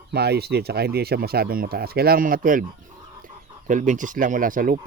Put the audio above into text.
Maayos din, saka hindi siya masyadong mataas. Kailangan mga 12 inches lang mula sa lupa.